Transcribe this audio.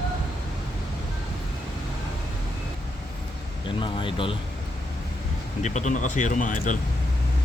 Yan mga idol. Hindi pa ito nakasiro mga idol.